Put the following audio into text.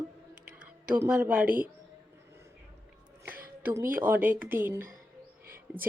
তোমার বাড়ি তুমি অনেক দিন।